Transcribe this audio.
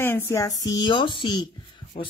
Sí o sí. O